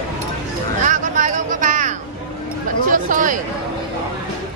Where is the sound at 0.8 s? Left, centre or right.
Right.